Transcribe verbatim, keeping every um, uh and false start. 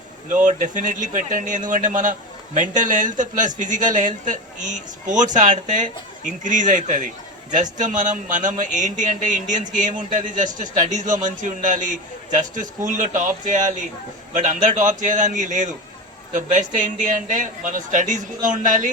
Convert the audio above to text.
లో డెఫినెట్లీ పెట్టండి. ఎందుకంటే మన mental health plus physical health ఈ స్పోర్ట్స్ ఆడితే ఇంక్రీజ్ అవుతుంది. జస్ట్ మనం మనం ఏంటి అంటే, ఇండియన్స్కి ఏముంటుంది? జస్ట్ స్టడీస్లో మంచి ఉండాలి, జస్ట్ స్కూల్లో టాప్ చేయాలి. బట్ అందరు టాప్ చేయడానికి లేదు. సో బెస్ట్ ఏంటి అంటే మన స్టడీస్ కూడా ఉండాలి.